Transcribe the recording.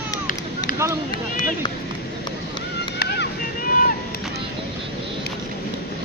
निकालो जल्दी।